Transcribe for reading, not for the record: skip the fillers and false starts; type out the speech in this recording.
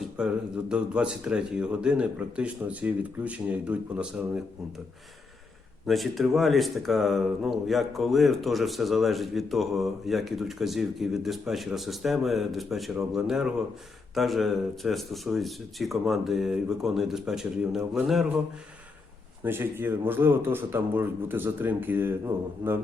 До 23 години практично ці відключення йдуть по населених пунктах. Значить, тривалість така, ну, як коли, теж все залежить від того, як ідуть вказівки від диспетчера системи, диспетчера обленерго. Також це стосується, ці команди виконує диспетчер Рівнеобленерго. Значить, можливо, то, що там можуть бути затримки, ну, на